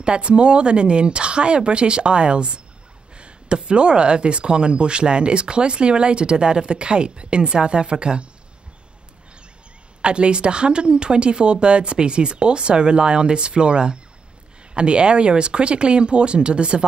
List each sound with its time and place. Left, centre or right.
0.0 s speech: right
10.0 s speech: right